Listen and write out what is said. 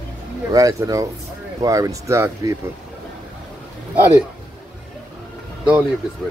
Right now, pouring start, people. Adi, don't leave this bread.